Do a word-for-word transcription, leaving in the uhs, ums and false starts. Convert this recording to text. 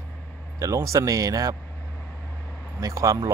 จะหลงเสน่ห์นะครับ ในความหล่อ